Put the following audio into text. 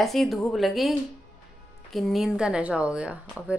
ऐसी धूप लगी कि नींद का नशा हो गया। और फिर।